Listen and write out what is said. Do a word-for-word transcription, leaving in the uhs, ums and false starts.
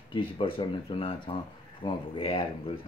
तिस वर्ष न चुना छ फुक भुगे।